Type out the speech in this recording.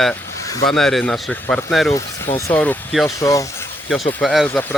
Banery naszych partnerów, sponsorów, Kyosho, kyosho.pl.